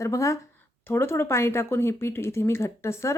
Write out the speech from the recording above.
तर बघा, थोडं थोडं पाणी टाकून हे पीठ इथे मी घट्टसर.